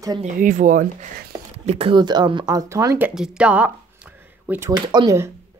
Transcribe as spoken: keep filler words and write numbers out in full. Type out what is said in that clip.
Turn the Hoover on because um I was trying to get the dart, which was on the.